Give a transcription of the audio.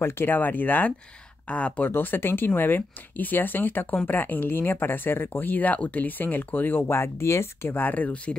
Cualquiera variedad por $2.79. Y si hacen esta compra en línea para ser recogida, utilicen el código WAG10 que va a reducir